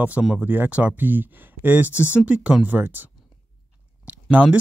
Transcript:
Some of the XRP is to simply convert. Now, in this